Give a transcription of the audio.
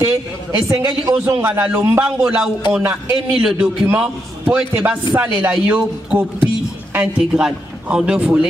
Esengeli ozonga na lombango là où on a émis le document po ete basalela yo copie intégrale en deux volets.